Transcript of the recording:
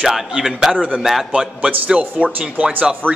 Shot even better than that, but still 14 points off free.